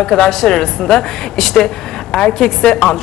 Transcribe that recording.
Arkadaşlar arasında işte erkekse.